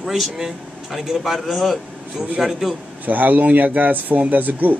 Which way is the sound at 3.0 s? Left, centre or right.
Right.